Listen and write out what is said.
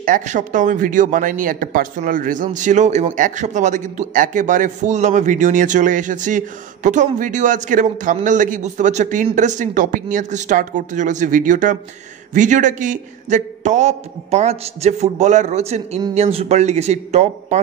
এক সপ্তাহ আমি ভিডিও বানাইনি, একটা পার্সোনাল রিজন ছিল, এবং এক সপ্তাহ বাদে কিন্তু একেবারে ফুল দমে ভিডিও নিয়ে চলে এসেছি। প্রথম ভিডিও আজকের, এবং থাম্বনেল দেখেই বুঝতে পারছো একটা ইন্টারেস্টিং টপিক নিয়ে আজকে স্টার্ট করতে চলেছি ভিডিওটা। ভিডিওটা কি যে টপ 5 যে ফুটবলার রয়েছেন ইন্ডিয়ান সুপার লিগে, সেই টপ 5।